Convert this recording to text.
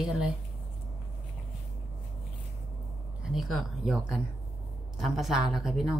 กันเลย อันนี้ก็หยอกกัน ตามภาษาแล้วค่ะพี่น้อง